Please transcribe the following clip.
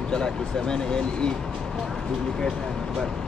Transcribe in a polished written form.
चला कि 7LE duplicate है नंबर।